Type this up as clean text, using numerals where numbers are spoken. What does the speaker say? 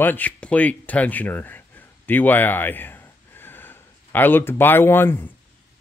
Bench plate tensioner, DIY. I looked to buy one.